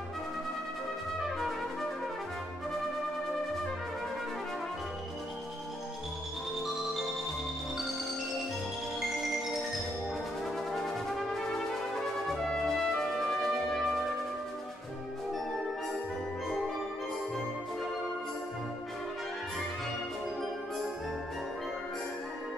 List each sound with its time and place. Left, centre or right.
6.6 s marimba: centre
10.4 s brass instrument: centre
12.4 s music: centre